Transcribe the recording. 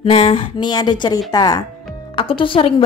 Nah, ini ada cerita. Aku tuh sering